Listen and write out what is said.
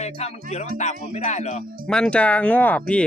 ข้าวมันเขียวแล้วมันตากฝนไม่ได้เหรอ มันจะงอกพี่